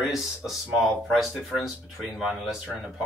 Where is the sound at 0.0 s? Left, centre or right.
Centre.